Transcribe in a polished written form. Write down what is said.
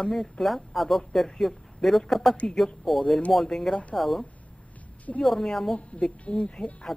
Mezcla a 2/3 de los capacillos o del molde engrasado y horneamos de 15 a